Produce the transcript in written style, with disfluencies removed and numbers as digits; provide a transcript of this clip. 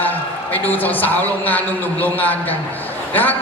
ไปดูสาวๆโรงงานหนุ่มๆโรงงานกันนะฮะ。